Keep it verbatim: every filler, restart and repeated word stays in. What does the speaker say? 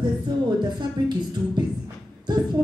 They say, oh, the fabric is too busy. That's what.